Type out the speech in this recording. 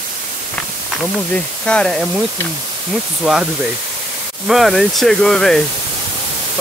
Vamos ver. Cara, é muito, muito zoado, velho. Mano, a gente chegou, velho.